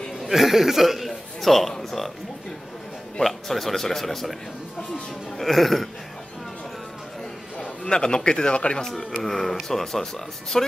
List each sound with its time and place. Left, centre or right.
0.2 s a man's voice: centre
3.2 s speech: centre
5.4 s speech: centre
7.8 s speech: left
9.2 s speech: centre